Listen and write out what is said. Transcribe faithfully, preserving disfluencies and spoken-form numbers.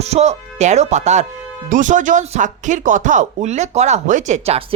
দুশো তেরো পাতার। দুশো জন সাক্ষীর কথাও উল্লেখ করা হয়েছে চার্জশিট।